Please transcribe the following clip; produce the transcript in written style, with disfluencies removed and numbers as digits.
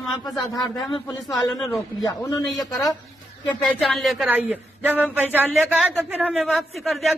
हमारे पास आधार था, हमें पुलिस वालों ने रोक लिया। उन्होंने ये करा कि पहचान लेकर आइए। जब हम पहचान लेकर आए तो फिर हमें वापसी कर दिया।